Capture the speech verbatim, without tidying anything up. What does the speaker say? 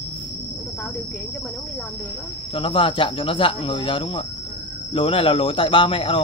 Người ta tạo điều kiện cho mình không đi làm được á. Cho nó va chạm, cho nó dạng người ra đúng không ạ? Lỗi này là lỗi tại ba mẹ rồi.